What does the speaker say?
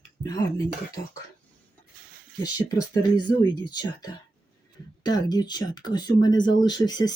Гарненько так. Я ще простерилізую, дівчата. Так, дівчатка, ось у мене залишився.